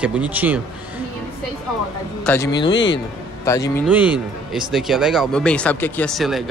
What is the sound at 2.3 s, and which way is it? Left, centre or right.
Speech, centre.